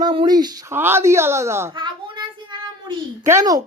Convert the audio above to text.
মুড়ির স্বাদই আলাদা। খাবো না সিঙ্গারা মুড়ি। কেন?